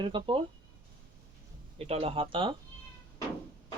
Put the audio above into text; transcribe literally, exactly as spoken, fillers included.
কাপড়, এটা হলো হাতা।